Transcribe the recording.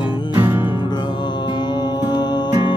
รอ